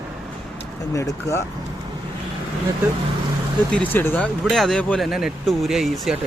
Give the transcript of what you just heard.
എന്നെടുക്കുക, എന്നിട്ട് ഇത് തിരിച്ചെടുക്കുക. ഇവിടെ അതേപോലെ തന്നെ നെറ്റ് ഊരിയ ഈസി ആയിട്ട്.